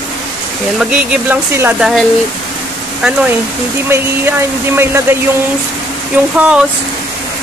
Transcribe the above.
Ayan, magigib lang sila dahil ano eh, hindi mailagay yung hose.